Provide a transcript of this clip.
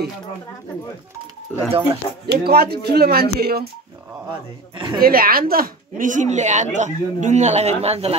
यो कति ठुलो मान्छे यो, यसले हान्छ, मेसिनले हान्छ, ढुङ्गालाई फेरि मान्छेलाई।